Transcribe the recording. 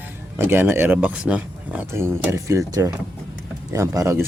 Lagyan ng airbox na ating air filter. Yan, para.